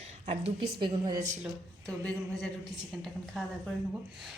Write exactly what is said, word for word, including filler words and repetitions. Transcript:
আর দু পিস বেগুন ভাজা ছিল, তো বেগুন ভাজা রুটি চিকেনটা এখন খাওয়া দাওয়া করে নেবো।